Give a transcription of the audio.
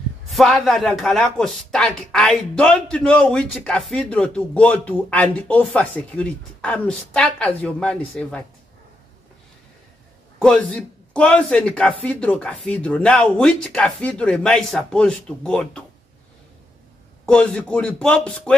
Father, nankhalako stuck. I don't know which cathedral to go to and offer security. I'm stuck as your man servant. Because konse ni cathedral, cathedral. Now, which cathedral am I supposed to go to? Because kuli Pope Square.